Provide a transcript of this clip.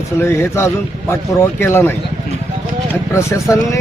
ह्याचा अजून पाठपुरावा केला नाही आणि प्रशासनाने.